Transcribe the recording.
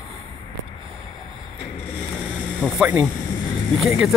I'm fighting him. You can't get